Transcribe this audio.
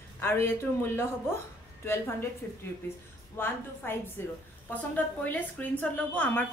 আৰু এইটোৰ মূল্য হ'ব ₹1250, 1250। পচন্দত পৰিলে স্ক্ৰীনশ্বট ল'ব আমাৰ।